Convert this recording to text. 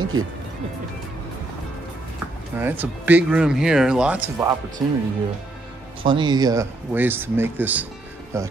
Thank you. All right, it's a big room here. Lots of opportunity here. Plenty of ways to make this